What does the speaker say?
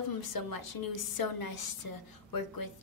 Love him so much, and he was so nice to work with.